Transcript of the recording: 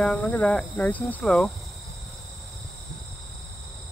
Down, look at that, nice and slow.